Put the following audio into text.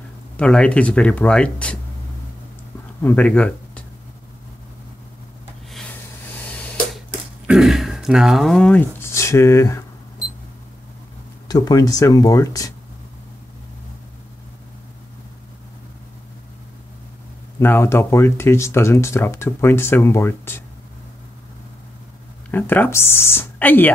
The light is very bright, very good. Now it's 2.7 volt. Now the voltage doesn't drop, 2.7 volt. It drops. Yeah.